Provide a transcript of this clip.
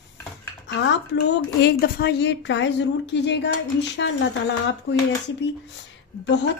आप लोग एक दफ़ा ये ट्राई ज़रूर कीजिएगा, इंशाअल्लाह ताला आपको ये रेसिपी बहुत।